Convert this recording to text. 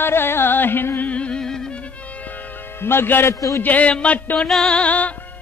آهن، مگر تنهنجي مٽ نه.